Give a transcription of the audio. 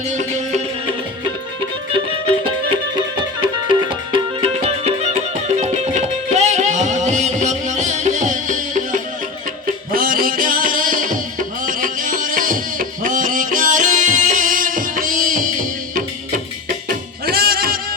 આજે તમને ફરી ક્યારે, ફરી ક્યારે, ફરી ક્યારે?